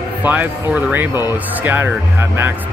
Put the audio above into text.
5 over the rainbows scattered at max.